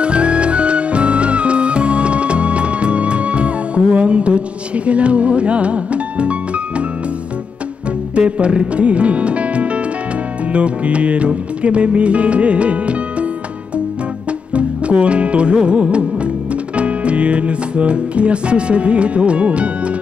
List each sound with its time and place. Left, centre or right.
0.0 s music: right
8.1 s music: right
14.5 s music: right